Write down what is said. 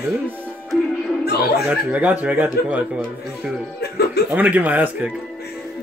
Do this? I got you, I got you, I got you. Come on, come on. Let's do it. I'm gonna get my ass kicked.